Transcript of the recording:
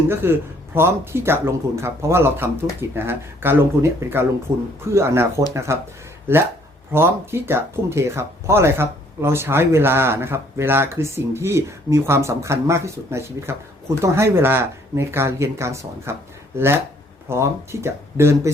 ก็คือพร้อมที่จะลงทุนครับ เพราะว่าเราทำธุรกิจนะฮะการลงทุนนี้เป็นการลงทุนเพื่ออนาคตนะครับ และพร้อมที่จะทุ่มเทครับ เพราะอะไรครับเราใช้เวลานะครับ เวลาคือสิ่งที่มีความสำคัญมากที่สุดในชีวิตครับ คุณต้องให้เวลาในการเรียนการสอนครับ และพร้อมที่จะเดินไป